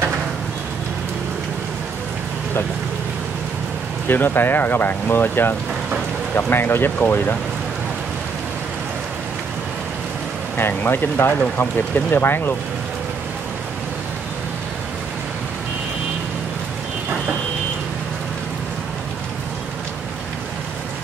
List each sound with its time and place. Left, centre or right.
4.1 s speech: left
10.6 s speech: left